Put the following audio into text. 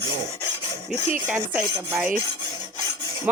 วิธีการใส่ตะไบ